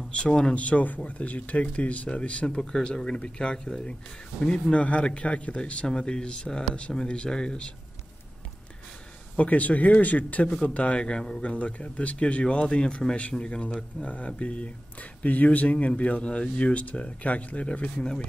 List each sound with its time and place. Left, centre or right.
0.1 s speech: centre
0.6 s speech: left
9.4 s speech: left